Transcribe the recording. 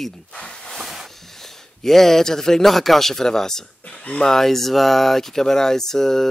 אידן. יעצט גייט ער פרעגן נאך א קשיא פון רב אסי. מיתיבי, קוק א ברייתא.